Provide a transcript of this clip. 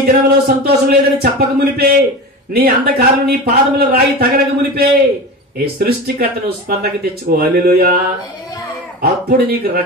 దినములో సంతోషం లేదని చెప్పక మునిపే, నీ అంధకారం నీ పాదముల రాయి తగలక మునిపే, ఈ సృష్టికర్తను స్మరణకు తెచ్చుకో. హల్లెలూయా. అప్పుడు నీకు.